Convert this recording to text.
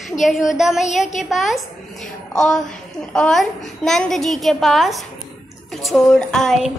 यशोदा मैया के पास और नंद जी के पास छोड़ आए।